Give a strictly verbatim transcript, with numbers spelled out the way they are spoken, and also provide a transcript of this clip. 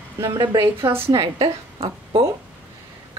നമ്മുടെ ബ്രേക്ക്ഫാസ്റ്റിനായിട്ട് അപ്പവും.